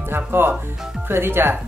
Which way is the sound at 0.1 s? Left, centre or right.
Right.